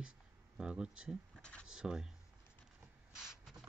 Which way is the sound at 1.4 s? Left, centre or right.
Centre.